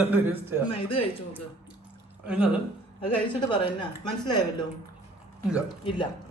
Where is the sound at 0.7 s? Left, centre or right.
Centre.